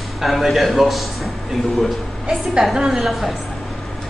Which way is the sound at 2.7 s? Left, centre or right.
Centre.